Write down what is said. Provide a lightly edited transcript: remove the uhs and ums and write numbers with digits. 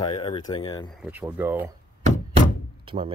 Tie everything in, which will go to my